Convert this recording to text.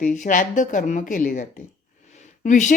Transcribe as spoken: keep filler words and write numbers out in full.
श्राद्ध कर्म केले जाते. विशेष.